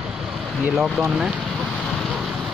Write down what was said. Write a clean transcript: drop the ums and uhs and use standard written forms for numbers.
ये लॉकडाउन में।